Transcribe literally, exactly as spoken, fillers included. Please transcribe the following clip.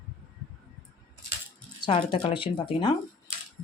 So அடுத்த collection பார்த்தீங்கன்னா.